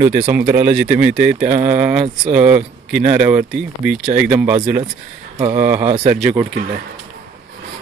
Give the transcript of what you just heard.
होते समुद्राला जिथे मिळते त्याच किनाऱ्यावरती, बीचच्या एकदम बाजूलाच हा सर्जेकोट किल्ला आहे.